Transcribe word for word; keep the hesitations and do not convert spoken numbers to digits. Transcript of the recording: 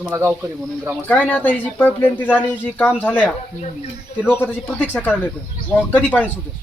तुम्हाला गावकरी म्हणून ग्रामस्थ? काय नाही, आता ही जी पाईपलाईन ती झाली, जी काम झालं, ते लोक त्याची प्रतीक्षा करायला येतं, कधी पाणी सुटेल.